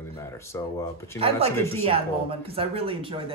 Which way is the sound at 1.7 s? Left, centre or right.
Centre.